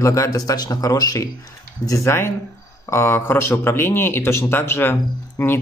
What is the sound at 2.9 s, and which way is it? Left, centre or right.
Speech, left.